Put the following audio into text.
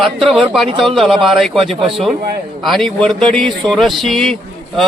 रात्रभर पाणी चालू झाला 12-1 वाजेपासून आणि वर्दडी, सोरशी,